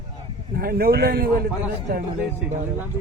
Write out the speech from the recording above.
नाही, 9ला निघाले तर टायमाला.